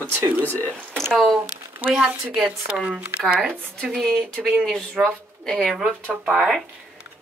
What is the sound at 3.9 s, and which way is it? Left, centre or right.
A woman's voice, centre.